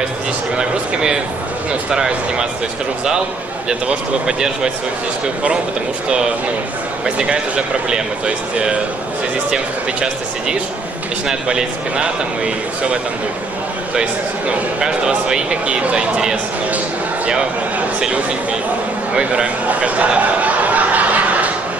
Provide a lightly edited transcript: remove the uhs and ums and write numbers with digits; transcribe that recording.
Физическими нагрузками, ну, стараюсь заниматься, то есть хожу в зал для того, чтобы поддерживать свою физическую форму, потому что, ну, возникают уже проблемы, то есть в связи с тем, что ты часто сидишь, начинает болеть спина там и все в этом духе. То есть, ну, у каждого свои какие-то интересы, но я вот с Илюшенькой, мы выбираем каждый день одно.